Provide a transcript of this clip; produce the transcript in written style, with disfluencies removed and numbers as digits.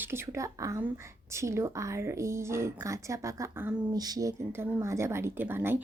কিছুটা আম ছিল, আর এই যে কাঁচা পাকা আম মিশিয়ে কিন্তু আমি মাজা বাড়িতে বানাই।